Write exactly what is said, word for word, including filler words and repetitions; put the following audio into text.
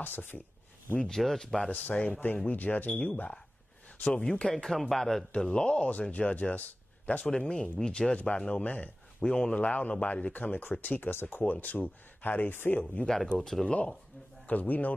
Philosophy. We judge by the same thing we judging you by. So if you can't come by the, the laws and judge us, that's what it means. We judge by no man. We don't allow nobody to come and critique us according to how they feel. You got to go to the law because we know.